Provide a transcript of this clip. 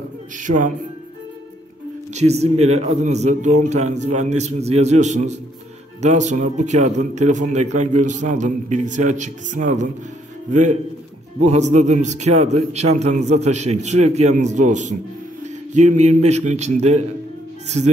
Şu an çizdiğim yere adınızı, doğum tarihinizi ve anne isminizi yazıyorsunuz. Daha sonra bu kağıdın telefonun ekran görüntüsünü alın, bilgisayar çıktısını alın ve bu hazırladığımız kağıdı çantanızda taşıyın. Sürekli yanınızda olsun. 20-25 gün içinde size